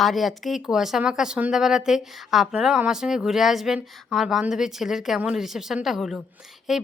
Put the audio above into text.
আর আজকে এই কুয়াশা মাখা সন্ধ্যাবেলাতে আপনারাও আমার সঙ্গে ঘুরে আসবেন, আমার বান্ধবীর ছেলের কেমন রিসেপশানটা হলো। এই।